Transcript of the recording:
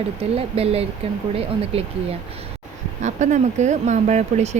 അടുത്തുള്ള ബെല്ലൈക്കൺ കൂടെ ഒന്ന് ക്ലിക്ക് ചെയ്യുക. അപ്പം നമുക്ക് മാമ്പഴ പുളിശ്ശേരി.